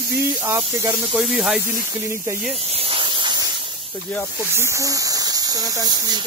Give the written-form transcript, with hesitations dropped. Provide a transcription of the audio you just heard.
भी आपके घर में कोई भी हाइजीनिक क्लीनिंग चाहिए तो ये आपको बिल्कुल टनाटन क्लीन।